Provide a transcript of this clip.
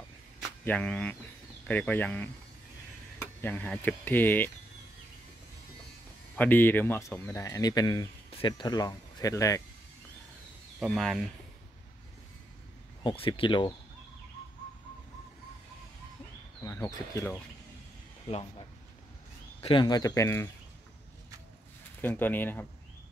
ยังก็เรียกว่ายังหาจุดที่ พอดีหรือเหมาะสมไม่ได้ อันนี้เป็นเซตทดลองเซตแรก ประมาณ 60 กิโล ประมาณ 60 กิโล ลองครับ เครื่องก็จะเป็น เครื่องตัวนี้นะครับ